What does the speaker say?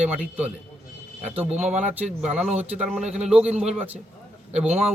মাটির তলে। এত বোমা বানানো হচ্ছে, তার মানে এখানে লোক ইনভলভ আছে। এই বোমা।